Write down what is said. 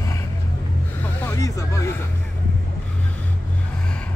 不好意思，不好意思。